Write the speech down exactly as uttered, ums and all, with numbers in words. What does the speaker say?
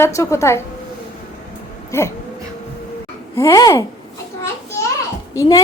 যাচ্ছ কোথায়? হ্যাঁ হ্যাঁ, ইনা।